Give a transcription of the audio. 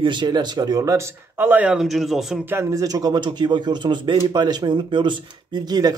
Bir şeyler çıkarıyorlar. Allah yardımcınız olsun. Kendinize çok ama çok iyi bakıyorsunuz. Beğeni paylaşmayı unutmuyoruz. Bilgiyle